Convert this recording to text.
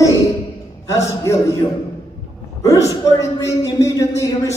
Faith has healed you. Verse 43, immediately he